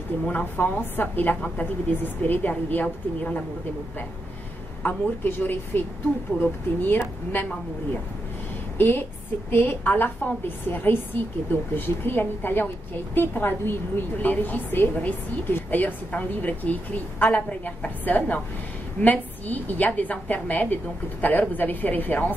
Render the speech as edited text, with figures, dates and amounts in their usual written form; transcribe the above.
C'était mon enfance et la tentative désespérée d'arriver à obtenir l'amour de mon père. Amour que j'aurais fait tout pour obtenir, même à mourir. Et c'était à la fin de ces récits que donc j'écris en italien et qui a été traduit, lui, les registres, le récit. D'ailleurs, c'est un livre qui est écrit à la première personne, même s'il y a des intermèdes. Et donc tout à l'heure, vous avez fait référence.